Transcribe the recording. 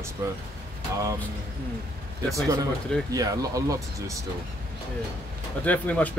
But it's definitely some work to do. Yeah, a lot to do still. Yeah, but definitely much.